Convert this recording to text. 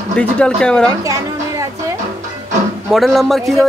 Digital camera, ক্যাননের আছে। Model number কি?